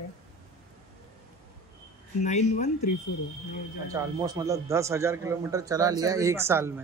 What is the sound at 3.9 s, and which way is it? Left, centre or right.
A man's voice, centre.